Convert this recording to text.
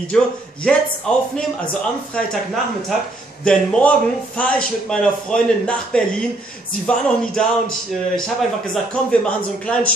Video jetzt aufnehmen, also am Freitagnachmittag, denn morgen fahre ich mit meiner Freundin nach Berlin. Sie war noch nie da und ich habe einfach gesagt, komm, wir machen so einen kleinen